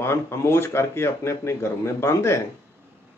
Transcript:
खामोश करके अपने अपने घरों में बंद हैं।